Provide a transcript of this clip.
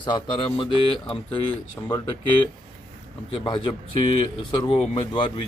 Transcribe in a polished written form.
साताऱ्यामध्ये आमचे 100% आमचे भाजपचे सर्व उमेदवार.